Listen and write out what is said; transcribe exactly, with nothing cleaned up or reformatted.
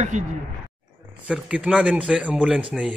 कीजिए। सर, कितना दिन से एम्बुलेंस नहीं है?